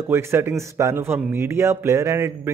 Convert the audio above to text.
Quick settings panel for media player, and it